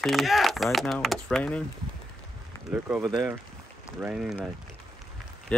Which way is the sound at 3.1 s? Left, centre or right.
Centre.